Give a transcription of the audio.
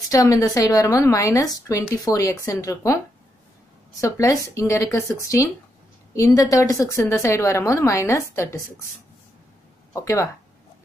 Term இந்த side வரும்போது minus 24x இருக்கும். ஸோ ப்ளஸ் இங்கே இருக்க 16, இந்த 36 இந்த சைடு வரும்போது மைனஸ் 36. ஓகேவா?